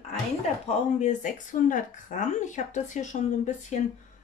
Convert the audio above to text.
Ein, da brauchen wir 600 Gramm. Ich habe das hier schon so ein bisschen